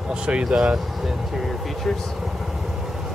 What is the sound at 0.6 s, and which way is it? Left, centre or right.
Speech, centre.